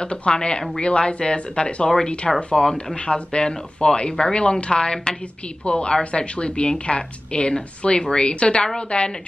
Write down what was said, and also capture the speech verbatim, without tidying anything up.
Of the planet and realizes that it's already terraformed and has been for a very long time, and his people are essentially being kept in slavery. So Darrow then